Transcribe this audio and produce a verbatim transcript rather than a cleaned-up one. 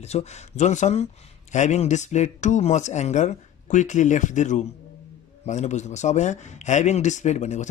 So Johnson, having displayed too much anger, quickly left the room भनेर बुझ्नुपर्छ। अब यहाँ ह्याभिङ डिस्प्लेड भनेको।